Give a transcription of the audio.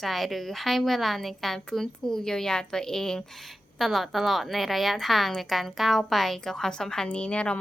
ใจ หรือให้เวลาในการฟื้นฟูเยียวยาตัวเอง ตลอดตลอดในระยะทางในการก้าวไปกับความสัมพันธ์นี้เนี่ยเรา